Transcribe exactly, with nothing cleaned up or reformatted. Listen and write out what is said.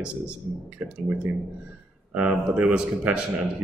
And kept them with him. Um, but there was compassion under his.